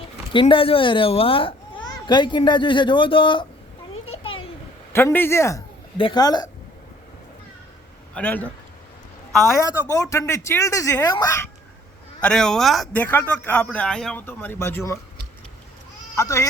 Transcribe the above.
કિંડા જોઈએ. અરે વાહ, કઈ કિંડા જોઈ છે? જોવો તો, ઠંડી છે. દેખાડ અરે તો આયા તો બહુ ઠંડી, ચીલ્ડ છે એમાં. અરે વાહ, દેખાડ તો આપણે. આયા તો મારી બાજુમાં આ તો.